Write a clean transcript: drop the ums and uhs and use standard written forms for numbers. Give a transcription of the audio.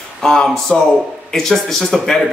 So it's just a better.